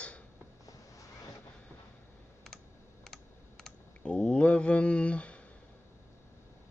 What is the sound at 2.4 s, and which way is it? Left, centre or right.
Computer keyboard, centre.